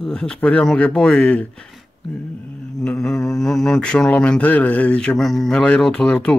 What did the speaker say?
Speriamo che poi non ci sono lamentele e dice me l'hai rotto del tutto.